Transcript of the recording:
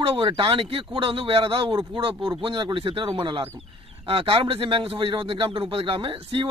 கூட ஒரு டானிக்கு கூட வந்து வேற ஏதாவது ஒரு பூஞ்சை கொல்லி சேர்த்துனா ரொம்ப நல்லா இருக்கும். Carbon dioxide manganese 25 gram to 30 gram, CO.